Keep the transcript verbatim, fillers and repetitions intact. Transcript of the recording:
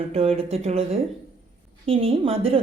കേട്ടോ എടുത്തിട്ടുള്ളത്. ഇനി മധുരം.